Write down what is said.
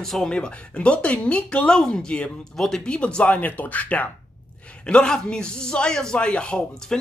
Psalm äwa. Un daut deed mie Gloowen jäwen, waut de Bibel sajcht, daut stemt. Un daut haft mie sea, sea jeholpen.